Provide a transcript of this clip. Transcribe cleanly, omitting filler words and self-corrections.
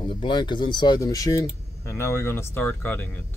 And the blank is inside the machine. And now we're gonna start cutting it.